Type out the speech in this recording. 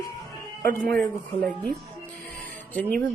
Od mojego kolegi, że niby.